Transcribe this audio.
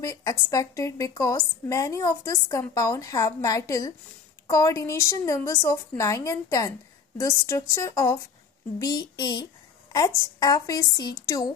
Be expected because many of these compounds have metal coordination numbers of 9 and 10. The structure of BaHFeC2